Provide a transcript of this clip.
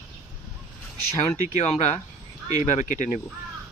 সায়নটিকেও আমরা এইভাবে কেটে নেব।